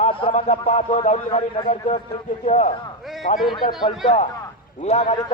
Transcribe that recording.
क्रमांक 5 वर धावलेली गाडी नगरसेवक प्रीतीसिंह खाडीलकर फलटण या गाडीचा.